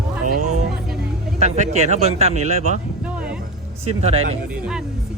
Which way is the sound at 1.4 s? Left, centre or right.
Right.